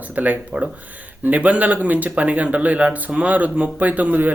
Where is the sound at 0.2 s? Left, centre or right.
Right.